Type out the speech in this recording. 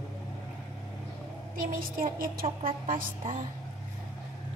Timmy still eat chocolate pasta.